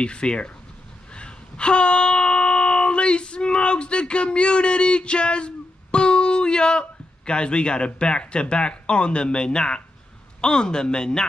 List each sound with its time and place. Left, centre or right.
0.0 s speech: left
1.1 s a sound: left
10.4 s speech: centre